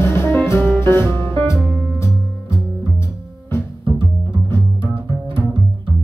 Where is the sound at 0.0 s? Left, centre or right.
Left.